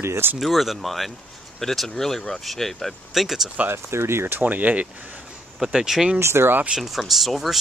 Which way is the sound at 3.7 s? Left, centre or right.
Right.